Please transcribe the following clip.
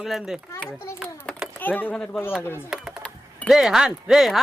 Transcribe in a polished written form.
দে। ওখান থেকে বল বার করে নে। রে হান রে।